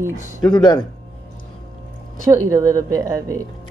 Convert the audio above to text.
Give it to daddy. She'll eat a little bit of it.